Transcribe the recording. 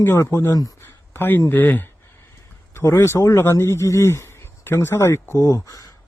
풍경을 보는 바위인데 도로에서 올라가는 이 길이 경사가 있고.